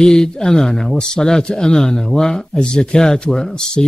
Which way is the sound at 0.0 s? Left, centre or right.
Centre.